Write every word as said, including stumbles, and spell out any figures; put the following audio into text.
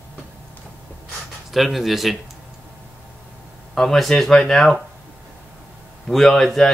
Starting condition. I'm gonna say this right now. We are exactly.